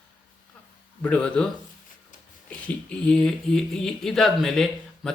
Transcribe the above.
ಬಿಡುವುದು. ಇದಾದ ಮೇಲೆ.